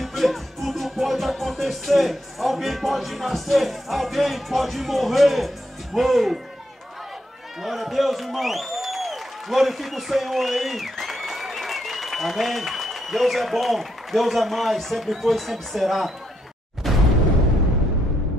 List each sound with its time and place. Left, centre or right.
0.0 s music: centre
5.9 s speech: centre
7.6 s a man's voice: centre
16.8 s a sound: centre